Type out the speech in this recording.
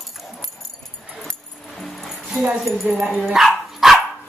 You guys can do that.